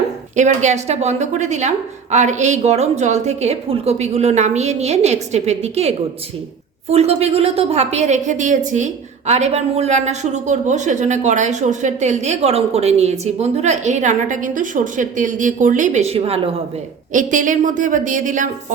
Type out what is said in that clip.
এবার গ্যাসটা বন্ধ করে দিলাম আর এই গরম জল থেকে ফুলকপিগুলো নামিয়ে নিয়ে নেক্সট স্টেপের দিকে এগোচ্ছি। ফুলকপিগুলো তো ভাপিয়ে রেখে দিয়েছি, আর এবার মূল রান্না শুরু করব। সেজন্য কড়াইয়ে সর্ষের তেল দিয়ে গরম করে নিয়েছি। বন্ধুরা, এই রান্নাটা কিন্তু সর্ষের তেল দিয়ে করলেই বেশি ভালো হবে। এই তেলের মধ্যে এবার দিয়ে দিলাম।